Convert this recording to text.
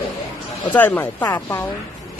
我再买大包。